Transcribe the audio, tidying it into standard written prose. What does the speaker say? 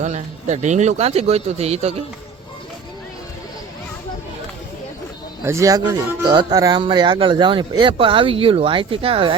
ને તે ઢીંગલું ક્યાંથી ગોઈતું હતી એ તો કે હજી આગળ. તો અત્યારે અમારે આગળ જવાની એ પણ આવી ગયેલું અહીંથી ક્યાં.